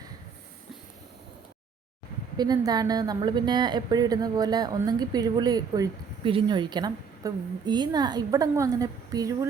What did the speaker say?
പിന്നെന്താണ്, നമ്മൾ പിന്നെ എപ്പോഴും ഇടുന്ന പോലെ ഒന്നെങ്കിൽ പിഴുപുളി പിഴിഞ്ഞൊഴിക്കണം. ഇപ്പം ഇവിടെങ്ങും അങ്ങനെ പിഴുപുളി.